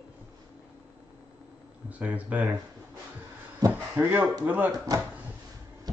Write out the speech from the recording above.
Looks like it's better. Here we go. Good luck.